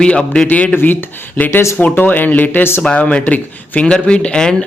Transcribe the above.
Be updated with latest photo and latest biometric fingerprint and.